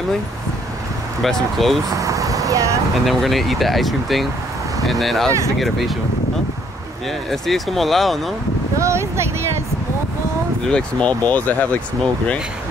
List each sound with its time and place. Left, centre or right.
1.2 s speech: centre
2.0 s vehicle: right
3.1 s speech: centre
7.2 s speech: centre
8.7 s speech: right
10.7 s speech: centre